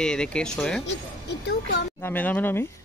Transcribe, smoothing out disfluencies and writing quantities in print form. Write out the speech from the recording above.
De queso, ¿eh? ¿Y tú cómo? Dámelo a mí.